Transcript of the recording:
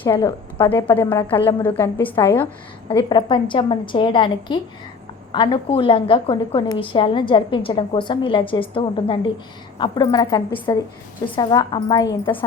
విషయాలు పదే పదే మన కళ్ళ ముందు కనిపిస్తాయో అది ప్రపంచం మనం చేయడానికి అనుకూలంగా కొన్ని కొన్ని విషయాలను జరిపించడం కోసం ఇలా చేస్తూ ఉంటుందండి. అప్పుడు మనకు అనిపిస్తుంది, చూసావా అమ్మాయి ఎంత.